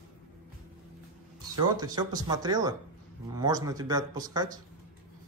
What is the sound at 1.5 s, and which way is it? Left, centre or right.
Speech, centre.